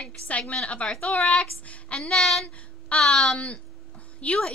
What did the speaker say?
Segment of our thorax, and then you